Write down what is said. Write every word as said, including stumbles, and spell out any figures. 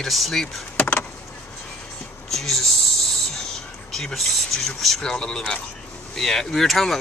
To sleep. Jesus. Jeebus. Jesus. Yeah, we were talking about.